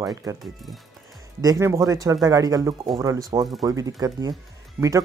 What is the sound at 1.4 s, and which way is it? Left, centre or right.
Speech, centre.